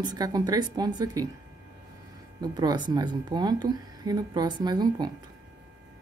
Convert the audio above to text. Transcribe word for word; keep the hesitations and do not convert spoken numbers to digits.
Vamos ficar com três pontos aqui. No próximo mais um ponto e no próximo mais um ponto.